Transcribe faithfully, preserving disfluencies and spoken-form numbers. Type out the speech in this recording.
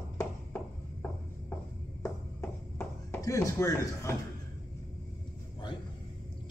ten squared is a hundred, right?